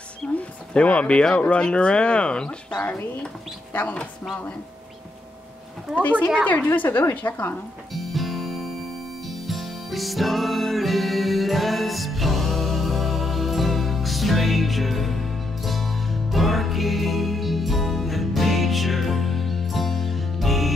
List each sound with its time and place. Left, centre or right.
0.4 s speech: left
5.9 s speech: centre
6.4 s a woman's voice: left
7.9 s music: centre